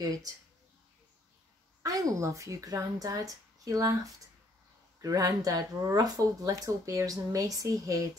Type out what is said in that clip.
Good. "I love you, Grandad," he laughed. Grandad ruffled Little Bear's messy head.